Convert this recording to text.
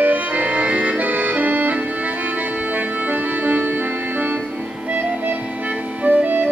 (no speech)